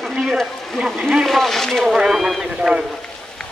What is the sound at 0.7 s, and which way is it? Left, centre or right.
Speech, centre.